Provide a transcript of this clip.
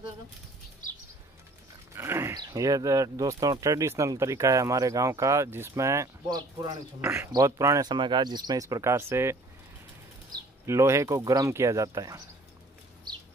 ये दोस्तों ट्रेडिशनल तरीका है हमारे गांव का, जिसमें बहुत पुराने समय का, जिसमें इस प्रकार से लोहे को गर्म किया जाता है।